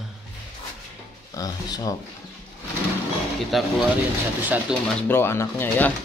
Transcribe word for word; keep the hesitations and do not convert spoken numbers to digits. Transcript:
Ah, sok. Kita keluarin satu-satu Mas Bro anaknya ya.